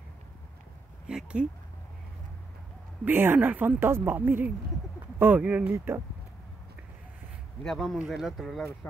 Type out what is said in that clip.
Y aquí, vean al fantasma, miren. Ay, nanita. Mira, vamos del otro lado.